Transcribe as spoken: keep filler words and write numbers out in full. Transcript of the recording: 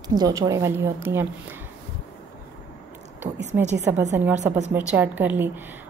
जो चौड़े वाली होती हैं। तो इसमें जी सब्ज़ धनिया और सब्ज़ मिर्च ऐड कर ली।